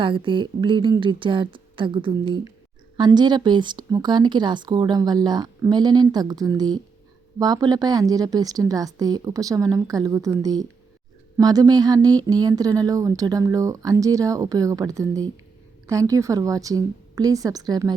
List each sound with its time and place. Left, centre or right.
0.0 s a woman's voice: right